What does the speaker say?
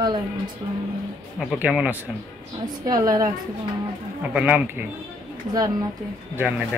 ওয়ালাইকুম আসসালাম। আপু কেমন আছেন? আজকে আল্লাহ রাখছে কোনো মতো। আপনার নাম কি? জান্নাতি। জান্নাতি।